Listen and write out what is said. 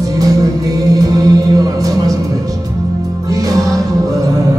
You and me. Vai lá, só mais uma vez. We are the world.